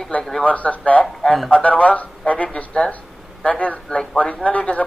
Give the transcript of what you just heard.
Like reverse stack, and other was edit distance. That is like originally it is a